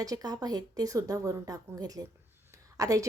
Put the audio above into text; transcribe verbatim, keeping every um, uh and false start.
काप आहेत ते सुद्धा वरून टाकून घेतलेत. आता याची.